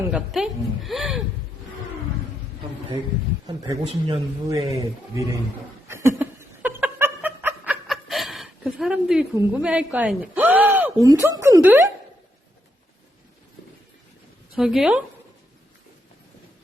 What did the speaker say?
같아? 응. 한 150년 후의 미래인 그 사람들이 궁금해할 거 아니야. 헉, 엄청 큰데? 자기야?